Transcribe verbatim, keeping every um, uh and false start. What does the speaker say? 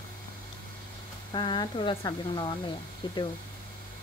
ป้าโทรศัพท์ยังร้อนเลยอะคิดดู